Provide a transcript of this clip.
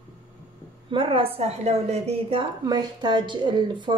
مرة سهلة ولذيذة، ما يحتاج الفرن.